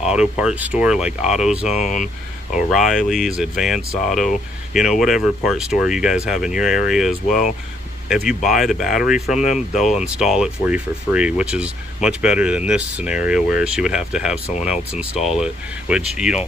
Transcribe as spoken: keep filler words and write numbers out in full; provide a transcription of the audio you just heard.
Auto parts store like AutoZone, O'Reilly's, Advance Auto, you know, whatever part store you guys have in your area as well. If you buy the battery from them, they'll install it for you for free, which is much better than this scenario where she would have to have someone else install it, which you don't.